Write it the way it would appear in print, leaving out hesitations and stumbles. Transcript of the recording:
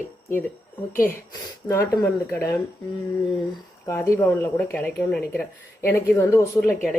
இது. ஓகே, நாட்டு மருந்து கடை, காதி பவனில் கூட கிடைக்கும்னு நினைக்கிறேன். எனக்கு இது வந்து ஒசூரில்.